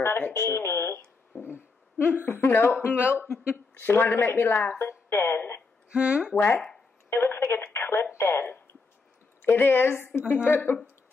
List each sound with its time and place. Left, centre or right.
0.0 s a woman's voice: left
4.7 s speech: left
5.9 s speech: centre
7.1 s a woman's voice: left